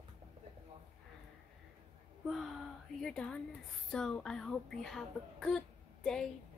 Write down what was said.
Well, you're done. So I hope you have a good day.